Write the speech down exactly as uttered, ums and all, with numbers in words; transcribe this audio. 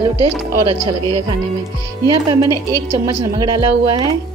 आलू टेस्ट और अच्छा लगेगा खाने में। यहाँ पर मैंने एक चम्मच नमक डाला हुआ है।